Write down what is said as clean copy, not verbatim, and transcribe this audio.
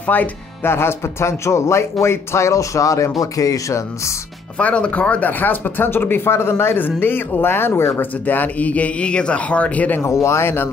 Fight that has potential lightweight title shot implications. A fight on the card that has potential to be fight of the night is Nate Landwehr versus Dan Ige. Ige is a hard-hitting Hawaiian, and